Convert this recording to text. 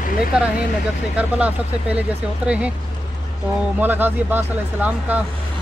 लेकर आए हैं नजफ़ से करबला। सबसे पहले जैसे उतरे हैं तो मौला गाज़ी अब्बास अलैहिस्सलाम का।